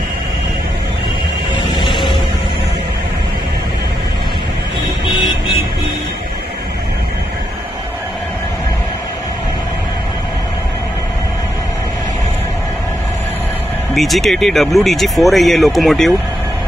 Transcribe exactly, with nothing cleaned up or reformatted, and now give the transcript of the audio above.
B G K T W D G four है ये locomotive.